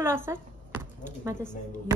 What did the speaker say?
Lasa.